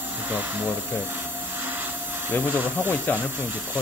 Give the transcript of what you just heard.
그러니까 뭐 이렇게 외부적으로 하고 있지 않을 뿐이지.